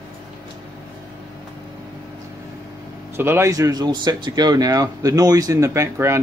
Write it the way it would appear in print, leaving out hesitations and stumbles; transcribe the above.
So the laser is all set to go now. The noise in the background